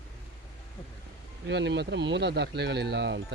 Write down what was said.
ಇವಾಗ ನಿಮ್ಮ ಹತ್ರ ಮೂಲ ದಾಖಲೆಗಳಿಲ್ಲ ಅಂತ.